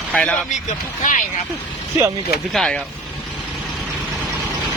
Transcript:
ไปแล้วครับ มีเกือบทุกค่ายครับ เสื้อมีเกือบทุกค่ายครับ